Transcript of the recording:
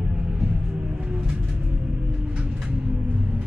(no speech)